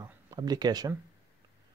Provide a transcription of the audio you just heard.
Application.